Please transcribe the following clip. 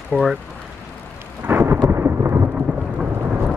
Port.